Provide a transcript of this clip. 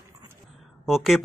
Okay.